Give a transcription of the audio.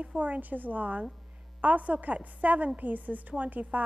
4 inches long. Also cut 7 pieces 25